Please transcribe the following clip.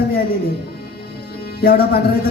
मिळालेली. एवढा पांढरा.